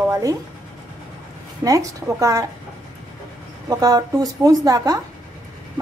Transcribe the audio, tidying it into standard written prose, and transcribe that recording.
Next ఒక 2 spoons దాకా.